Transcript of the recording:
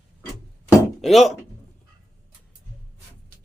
Tengok.